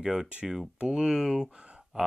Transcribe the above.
Go to blue.